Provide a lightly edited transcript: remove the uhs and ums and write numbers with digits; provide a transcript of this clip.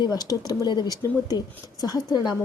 అష్టోత్తరము లేదా విష్ణుమూర్తి సహస్రనామం.